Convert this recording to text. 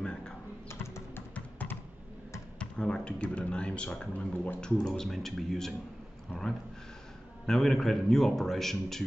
Mac. I like to give it a name so I can remember what tool I was meant to be using. All right. Now we're going to create a new operation to